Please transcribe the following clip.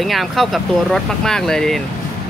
งามเข้ากับตัวรถมากๆเลยดิน